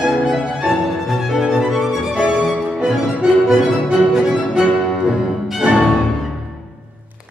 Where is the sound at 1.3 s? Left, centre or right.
Centre.